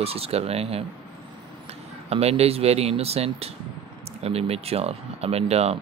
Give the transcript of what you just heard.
कोशिश कर रहे हैं। Amanda is very innocent and immature. Amanda.